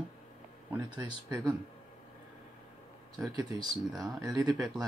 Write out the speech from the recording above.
모니터의 스펙은 자, 이렇게 되어 있습니다. LED.